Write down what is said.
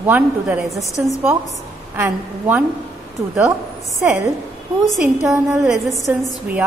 One to the resistance box and one to the cell whose internal resistance we